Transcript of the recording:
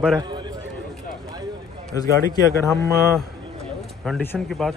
है। इस गाड़ी की अगर हम कंडीशन की बात।